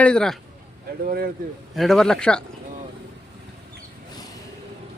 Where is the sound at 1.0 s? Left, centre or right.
Right.